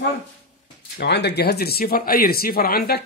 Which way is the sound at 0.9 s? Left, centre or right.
Left.